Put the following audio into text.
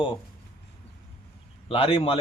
Lorry ಮಾಲೀಕ.